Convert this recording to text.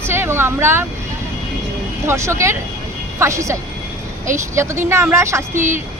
এবং আমরা ধর্ষকের ফাঁসি চাই। এই যতদিন না আমরা শাস্তির।